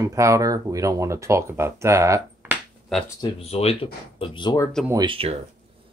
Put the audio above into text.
Powder, we don't want to talk about that. That's to absorb the moisture.